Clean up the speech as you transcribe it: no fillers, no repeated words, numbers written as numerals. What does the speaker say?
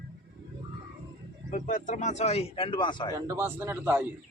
ഇപ്പൊ എത്ര മാസമായി? 2 മാസമായി. 2 മാസത്തിനടുത്തായി.